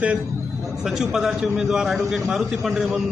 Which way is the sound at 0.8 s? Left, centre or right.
Centre.